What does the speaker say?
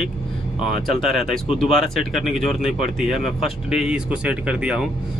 चलता रहता है। इसको दोबारा सेट करने की ज़रूरत नहीं पड़ती है। मैं फर्स्ट डे ही इसको सेट कर दिया हूँ।